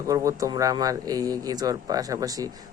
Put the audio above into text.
করবো তোমরা আমার এই এগিয়ে যাওয়ার পাশাপাশি।